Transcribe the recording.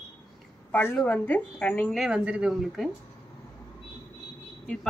பல்லு வந்து ரன்னிங்லேயே வந்துடுது உங்களுக்கு. இது.